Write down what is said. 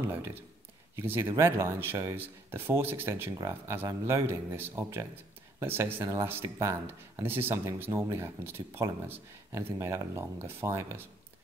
Unloaded. You can see the red line shows the force extension graph as I'm loading this object. Let's say it's an elastic band, and this is something which normally happens to polymers, anything made out of longer fibers.